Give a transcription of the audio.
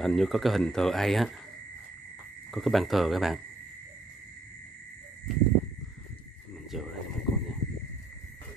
Hình như có cái hình thờ ai á, có cái bàn thờ các bạn. Mình chờ đây mình coi nha.